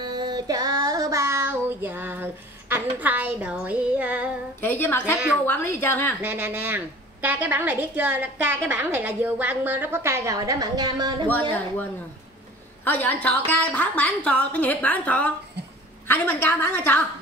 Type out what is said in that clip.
Chớ bao giờ anh thay đổi. Chị với mặt sếp vô quản lý hết trơn ha. Nè nè nè, ca cái bản này biết chưa? Ca cái bản này là vừa qua mơ nó có ca rồi đó mà nghe mơ nó quên rồi, quên rồi. Thôi giờ anh sò ca hát bản sò, tôi nghiệp bản sò. Hai đứa mình ca bản hả sò?